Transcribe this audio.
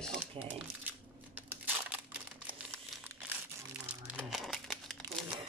Ok. Mamma mia.